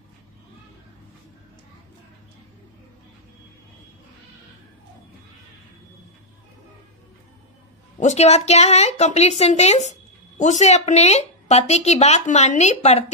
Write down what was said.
उसके बाद क्या है कंप्लीट सेंटेंस, उसे अपने पति की बात माननी पड़ती।